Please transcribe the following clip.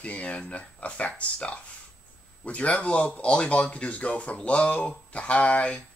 can affect stuff. With your envelope, all your volume can do is go from low to high.